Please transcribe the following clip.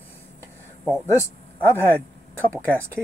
Well, this, I've had a couple Cascades.